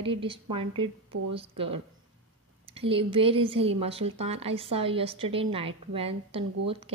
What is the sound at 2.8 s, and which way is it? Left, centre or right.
A woman's voice, centre.